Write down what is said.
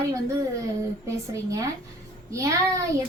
வந்து பேசுறீங்க. ஏன்?